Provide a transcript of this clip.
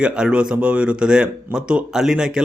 ಹರಡುವ ಸಂಭವವಿರುತ್ತದೆ ಮತ್ತು ಅಲ್ಲಿನ ಕೆಲ.